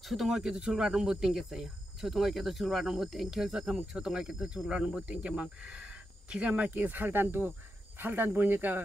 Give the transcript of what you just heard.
초등학교도 졸업을 못 댕겼어요. 초등학교도 졸업을 못 댕겨. 결석하면 초등학교도 졸업을 못 댕겨. 막 기가 막히게 살단 보니까.